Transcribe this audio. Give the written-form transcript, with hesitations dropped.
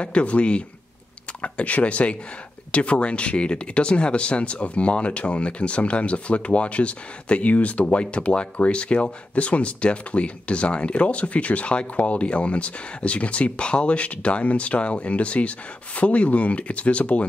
Effectively, should I say, differentiated. It doesn't have a sense of monotone that can sometimes afflict watches that use the white to black grayscale. This one's deftly designed. It also features high quality elements. As you can see, polished diamond style indices, fully lumed. It's visible in